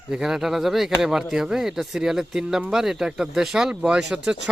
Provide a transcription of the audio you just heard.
যেখানে টানা যাবে এখানে বাড়তি হবে। এটা সিরিয়ালের 3 নাম্বার, এটা একটা দেশাল, বয়স হচ্ছে 6।